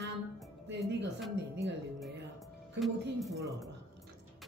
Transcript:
即係呢個新年呢個料理啊，佢冇天婦羅啦。